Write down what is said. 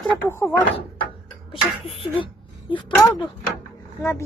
Треба поховати. Бо щас тут собі і вправду наб'є.